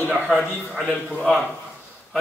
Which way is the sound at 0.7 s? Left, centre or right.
Centre.